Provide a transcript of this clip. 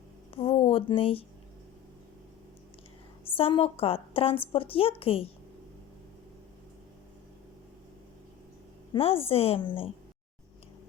Водний. Самокат транспорт який? Наземний.